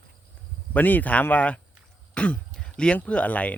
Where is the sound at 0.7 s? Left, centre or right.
Left.